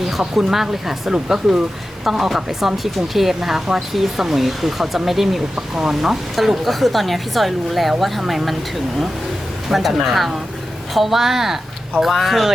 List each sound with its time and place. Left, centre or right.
0.0 s a woman's voice: centre
9.6 s a woman's voice: centre